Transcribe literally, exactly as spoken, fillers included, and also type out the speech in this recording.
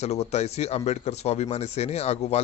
ಒತ್ತಾಯಿಸಿ ಅಂಬೇಡ್ಕರ್ ಸ್ವಾಭಿಮಾನಿ ಸೇನೆ ಹಾಗೂ.